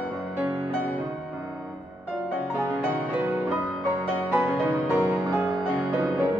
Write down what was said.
(no speech)